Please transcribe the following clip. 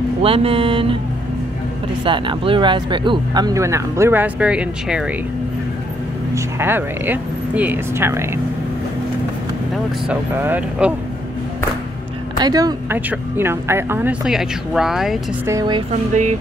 Lemon. What is that now? Blue raspberry. Ooh, I'm doing that one. Blue raspberry and cherry. Cherry. Yes, cherry. That looks so good. Oh. I don't, I try, you know, I honestly, I try to stay away from the